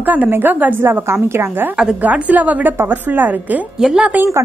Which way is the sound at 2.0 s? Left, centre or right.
Right.